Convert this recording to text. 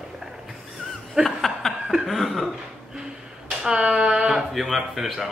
You don't have to finish that.